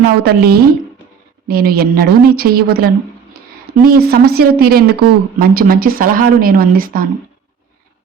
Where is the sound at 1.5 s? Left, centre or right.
Right.